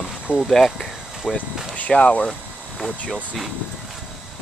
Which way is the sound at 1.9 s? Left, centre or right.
Left.